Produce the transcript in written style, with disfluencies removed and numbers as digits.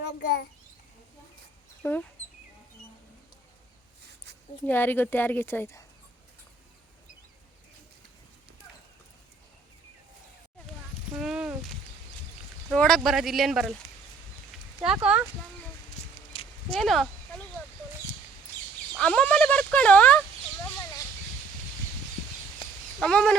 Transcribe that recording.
ಹ್ಞೂ, ಯಾರಿಗೆ ಗೊತ್ತು, ಯಾರಿಗೆ ಹೆಚ್ಚಾಯ್ತು. ರೋಡಾಗ ಬರೋದು, ಇಲ್ಲೇನು ಬರಲ್ಲ. ಯಾಕೋ ಏನು? ಅಮ್ಮಮ್ಮನೆ ಬರತ್ಕಣೋ, ಅಮ್ಮಮ್ಮನೆ.